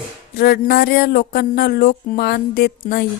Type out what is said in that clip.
रडणाऱ्या लोकांना लोक मान देत नाही.